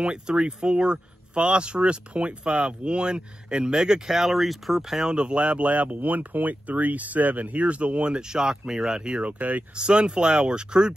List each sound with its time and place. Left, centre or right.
0.0 s speech: right
3.7 s speech: centre
5.1 s speech: right
9.4 s speech: right
9.8 s speech: right